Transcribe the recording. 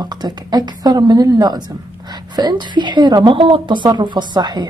وقتك أكثر من اللازم، فأنت في حيرة، ما هو التصرف الصحيح؟